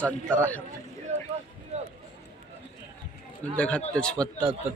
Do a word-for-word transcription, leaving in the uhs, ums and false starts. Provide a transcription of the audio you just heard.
संतरा है भैया। देखा तेजपत्ता।